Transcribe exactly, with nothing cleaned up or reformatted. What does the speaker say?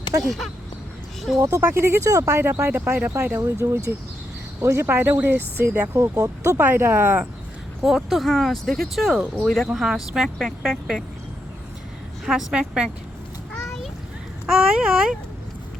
পাখি, কত পাখি দেখেছো? পায়রা পায়রা পায়রা পায়রা, ওই যে ওই যে ওই যে পায়রা উড়ে এসছে, দেখো কত পায়রা, কত হাঁস দেখেছো? ওই দেখো হাঁস, প্যাক প্যাক প্যাক প্যাক, হাঁস প্যাক প্যাক, আয় আয়।